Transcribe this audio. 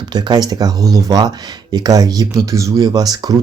Тобто якась така голова, яка гіпнотизує вас, крутить.